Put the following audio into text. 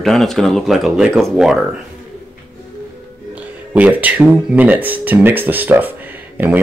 Done, it's going to look like a lake of water. We have 2 minutes to mix the stuff, and we